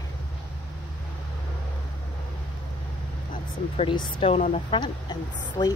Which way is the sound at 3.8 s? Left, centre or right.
Centre.